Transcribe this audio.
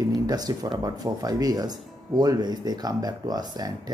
In industry for about 4 or 5 years, always they come back to us and